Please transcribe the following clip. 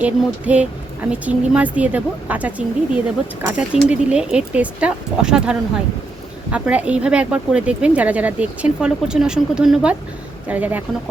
এর মধ্যে আমি চিংড়ি মাছ দিয়ে দেবো, কাঁচা চিংড়ি দিয়ে দেবো। কাঁচা চিংড়ি দিলে এর টেস্টটা অসাধারণ হয়। আপনারা এইভাবে একবার করে দেখবেন। যারা যারা দেখছেন, ফলো করছেন, অসংখ্য ধন্যবাদ। যারা যারা এখনও